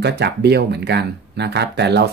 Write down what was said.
ก็จับเบี้ยวเหมือนกันนะครับ แต่เรา